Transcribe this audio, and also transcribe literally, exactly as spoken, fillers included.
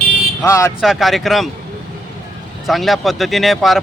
हा आजचा कार्यक्रम चांगल्या पद्धतीने पार.